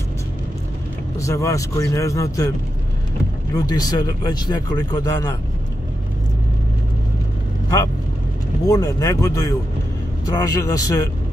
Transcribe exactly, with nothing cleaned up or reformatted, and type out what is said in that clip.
Za vas koji ne znate, ljudi se već nekoliko dana pa bune, negoduju, traže da se